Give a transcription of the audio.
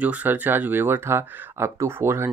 जो surcharge waiver था up to 400।